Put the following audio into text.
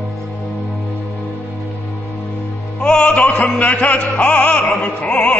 Adok neked három.